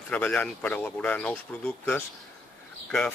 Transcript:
Treballant per elaborar nous productes que